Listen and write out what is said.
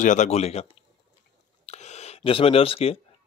ज़्यादा घुलेगा। जैसे मैंने अर्ज़ किया।